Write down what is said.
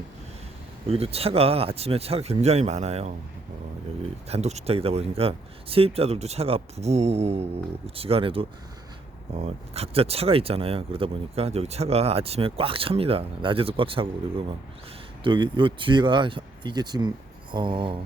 여기도 차가 아침에 차가 굉장히 많아요. 여기 단독주택이다 보니까 세입자들도 차가 부부지간에도 각자 차가 있잖아요. 그러다 보니까 여기 차가 아침에 꽉 찹니다. 낮에도 꽉 차고, 그리고 막 또 여기 요 뒤에가 이게 지금.